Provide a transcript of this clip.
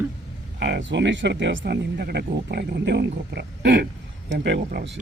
ಆ ಸೋಮೇಶ್ವರ ದೇವಸ್ಥಾನದ ಹಿಂದಗಡೆ ಗೋಪುರ ಇದು, ಒಂದೇ ಒಂದು ಗೋಪುರ, ಕೆಂಪೇಗೌಡ.